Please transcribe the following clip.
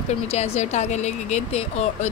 फिर मुझे ऐसे उठा के लेके गए थे और।